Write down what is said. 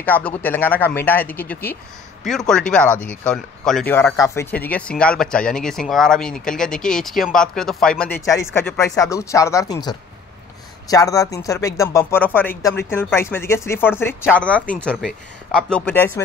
का आप लोग को तेलंगाना का मेंढा है देखिए, जो कि प्योर क्वालिटी में आ रहा। देखिए क्वालिटी वगैरह काफ़ी अच्छी है। देखिए सिंगाल बच्चा यानी कि सिंग वगैरह भी निकल गया। देखिए एज की हम बात करें तो 5 मंथ एज इसका जो प्राइस है आप लोग 4300, 4300 रुपये, एकदम बम्पर ऑफर, एकदम रीजनेबल प्राइस में। देखिए सिर्फ और सिर्फ 4300 रुपये आप लोग प्राइस में।